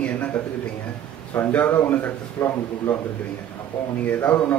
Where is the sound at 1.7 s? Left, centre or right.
Left.